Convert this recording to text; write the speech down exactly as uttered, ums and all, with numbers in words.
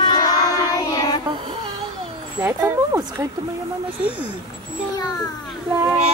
Fledermaus, könnten wir ja mal noch singen. Ja.